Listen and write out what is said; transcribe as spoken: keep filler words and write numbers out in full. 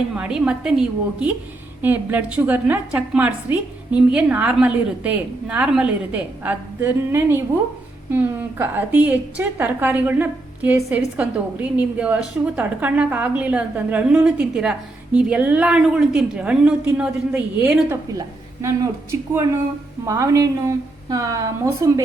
ಮಾಡಿ ಮತ್ತೆ ನೀವು ಹೋಗಿ ಬ್ಲಡ್ ಶುಗರ್ನ ಚೆಕ್ ಮಾಡಿಸ್ರಿ, ನಿಮಗೆ ನಾರ್ಮಲ್ ಇರುತ್ತೆ, ನಾರ್ಮಲ್ ಇರುತ್ತೆ. ಅದನ್ನೇ ನೀವು ಕ ಅತಿ ಹೆಚ್ಚು ತರಕಾರಿಗಳನ್ನ ಸೇವಿಸ್ಕೊಂತ ಹೋಗ್ರಿ. ನಿಮಗೆ ಹಸಿವು ತಡ್ಕೊಳಕ್ ಆಗಲಿಲ್ಲ ಅಂತಂದ್ರೆ ಹಣ್ಣು ತಿಂತೀರಾ, ನೀವೆಲ್ಲ ಹಣ್ಣುಗಳನ್ನ ತಿನ್ರಿ. ಹಣ್ಣು ತಿನ್ನೋದ್ರಿಂದ ಏನೂ ತಪ್ಪಿಲ್ಲ. ನಾನು ನೋಡಿ, ಚಿಕ್ಕು ಹಣ್ಣು, ಮಾವಿನ ಹಣ್ಣು, ಮೋಸಂಬಿ.